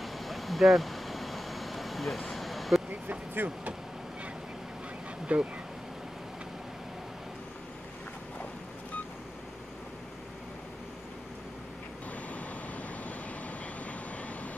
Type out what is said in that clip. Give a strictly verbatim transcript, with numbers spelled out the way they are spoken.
Dead. Yes. eight fifty-two. Dope.